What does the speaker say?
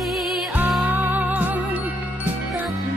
Ang.